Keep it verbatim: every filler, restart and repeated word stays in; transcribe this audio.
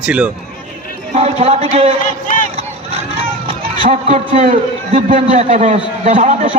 ছিল। খেলাটিকে শট করছে দিব্যেন্দু একাদশ। চালাতে।